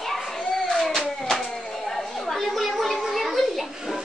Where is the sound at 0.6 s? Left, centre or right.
Centre.